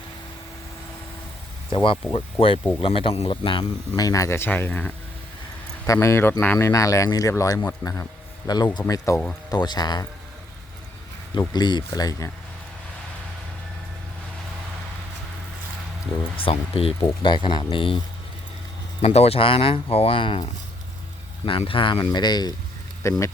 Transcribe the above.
จะว่ากล้วยปลูกแล้วไม่ต้องรดน้ำไม่น่าจะใช่นะฮะ ถ้าไม่รดน้ำในหน้าแล้งนี่เรียบร้อยหมดนะครับ แล้วลูกเขาไม่โต โตช้า ลูกรีบอะไรอย่างเงี้ย ดู2 ปีปลูกได้ขนาดนี้ มันโตช้านะ เพราะว่า น้ำท่ามันไม่ได้เต็มเม็ด